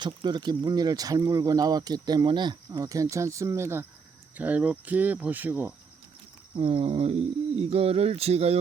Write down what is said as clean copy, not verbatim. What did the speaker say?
촉도 이렇게 무늬를 잘 물고 나왔기 때문에 괜찮습니다. 자, 이렇게 보시고 이거를 제가.